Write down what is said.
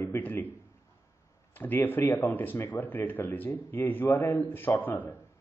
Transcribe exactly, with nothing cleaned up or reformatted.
Bitly. ये free account इसमें एक बार क्रिएट कर लीजिए। ये U R L shortener है।